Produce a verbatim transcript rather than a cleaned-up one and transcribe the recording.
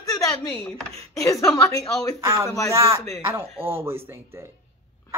Do that mean? If somebody always thinks somebody's I'm not, listening. I don't always think that.